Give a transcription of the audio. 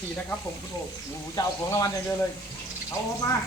4นะครับผมคุณโอบโอ้โหจะเอาของรางวัลอย่างเดียวเลย เอาออกมา